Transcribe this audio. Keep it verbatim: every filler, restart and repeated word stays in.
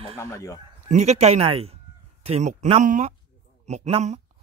Một năm là vừa. Như cái cây này thì một năm á, một năm á.